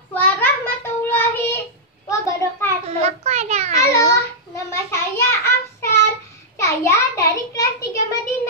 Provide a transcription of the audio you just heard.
Warahmatullahi wabarakatuh. Halo, nama saya Afsar. Saya dari kelas 3 Madinah.